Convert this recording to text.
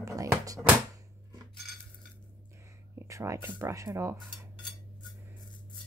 Plate. You try to brush it off.